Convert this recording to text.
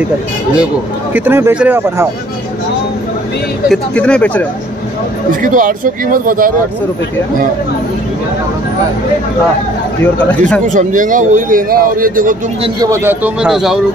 ठीक है। देखो। कितने में बेच रहे हो अपन? हाँ, कितने में बेच रहे हो? इसकी तो 800 कीमत बता रहे हैं। 800 रुपये की है। हाँ। हाँ, प्योर कलर। जिसको समझेगा वही लेना। और ये देखो, तुम गिन के बताते हो, मैंने 100।